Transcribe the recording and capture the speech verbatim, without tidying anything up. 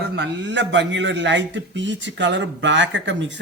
നല്ല ഭംഗിയുള്ള ഒരു light peach colour black ഒക്കെ മിക്സ്.